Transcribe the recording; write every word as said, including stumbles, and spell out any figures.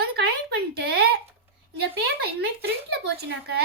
வந்து கனெக்ட் பண்ணிட்டு இந்த பேப்பர் இந்த மாதிரி ஃப்ரண்ட்ல போச்சுனாக்க.